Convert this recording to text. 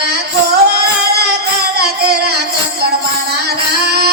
ખોવાણા કાળા કેરા કંકણ મારા.